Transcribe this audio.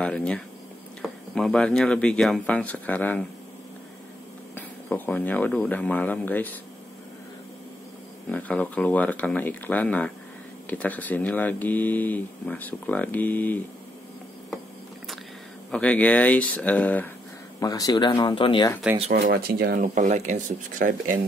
Mabarnya lebih gampang sekarang. Pokoknya, waduh, udah malam guys. Nah, kalau keluar karena iklan, nah kita kesini lagi, masuk lagi. Oke guys, makasih udah nonton ya. Thanks for watching. Jangan lupa like and subscribe and